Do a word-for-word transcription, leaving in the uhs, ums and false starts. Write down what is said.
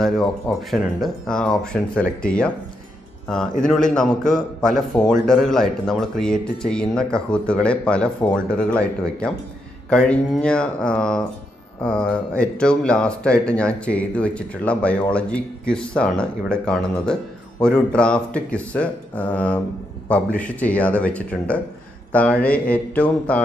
ഒരു ഓപ്ഷൻ ഉണ്ട്. ആ ഓപ്ഷൻ സെലക്ട് ചെയ്യുക. ഇതിനുള്ളിൽ നമുക്ക് പല ഫോൾഡറുകളായിട്ട് നമ്മൾ ക്രിയേറ്റ് ചെയ്യുന്ന കഹൂത്തുകളെ പല ഫോൾഡറുകളായിട്ട് വയ്ക്കാം. കഴിഞ്ഞ ഏറ്റവും ലാസ്റ്റായിട്ട് ഞാൻ ചെയ്തു വെച്ചിട്ടുള്ള ബയോളജി ക്വിസാണ് ഇവിടെ കാണുന്നത്. ഒരു draft quiz publish ചെയ്യാതെ വെച്ചിട്ടുണ്ട്. താഴെ ഏറ്റവും താഴെ.